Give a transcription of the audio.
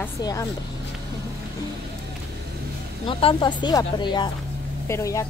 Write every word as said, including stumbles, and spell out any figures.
Hace hambre. No tanto así va, pero ya, pero ya.